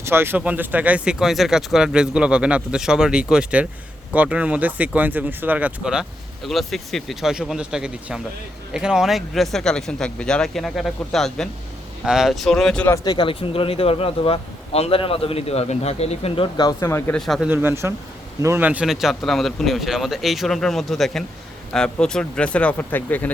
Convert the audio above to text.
650 টাকায় সিকোয়েন্সের কাজ করা ড্রেসগুলো পাবেন আপনাদের সবার রিকোয়েস্টের। কটনের মধ্যে সিকোয়েন্স এবং সুতার কাজ করা, এগুলো 650, 650 টাকা দিচ্ছি আমরা। এখানে অনেক ড্রেসের কালেকশন থাকবে, যারা কেনাকাটা করতে আসবেন শোরুমে চলে আসতে এই কালেকশনগুলো নিতে পারবেন অথবা অনলাইনের মাধ্যমে নিতে পারবেন। ঢাকা এলিফেন্ট রোড, গাউসিয়া মার্কেটের সাথে নূর ম্যানশন, নূর ম্যানশনের চারতলা আমাদের পূর্ণিমা শাড়ি। আমাদের এই শোরুমটার মধ্যে দেখেন প্রচুর ড্রেসের অফার থাকবে এখানে।